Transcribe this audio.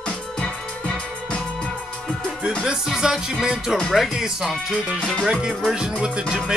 Dude, this was actually made into a reggae song too. There's a reggae version with the Jamaican.